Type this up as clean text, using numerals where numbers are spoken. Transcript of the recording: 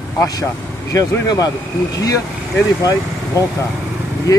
Achar. Jesus, meu amado, um dia ele vai voltar. E